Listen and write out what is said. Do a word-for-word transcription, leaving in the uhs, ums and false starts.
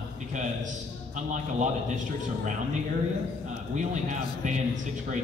Because unlike a lot of districts around the area, uh, we only have band in sixth grade.